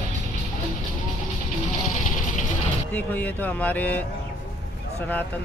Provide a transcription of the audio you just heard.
देखो, ये तो हमारे सनातन।